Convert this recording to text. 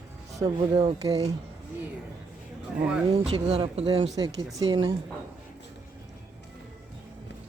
Все буде окей. О, вінчик, зараз подивимося, які ціни.